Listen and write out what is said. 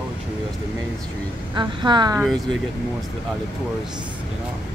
That's the main street. Here's where we get most of all the tourists, you know.